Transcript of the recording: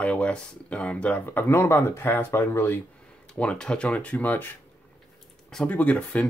iOS that I've known about in the past, but I didn't really want to touch on it too much. Some people get offended.